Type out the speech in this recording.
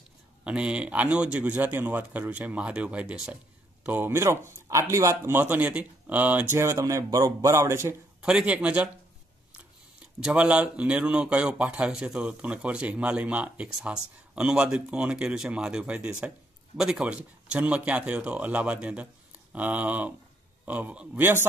અને આનો જે ગુજરાતી અનુવાદ કર્યું છે મહાદેવભાઈ દેસાઈ. તો મિત્રો, આટલી વાત મહત્વની હતી જે હવે તમને બરોબર આવડે છે. ફરીથી એક નજર, જવાહરલાલ નહેરુનો કયો પાઠ આવે છે? તો તમને ખબર છે, હિમાલયમાં એક સાહસ. અનુવાદ કોણે કર્યું છે? મહાદેવભાઈ દેસાઈ. બધી ખબર છે. જન્મ ક્યાં થયો? તો અલ્હાબાદની અંદર. વ્યવસાય.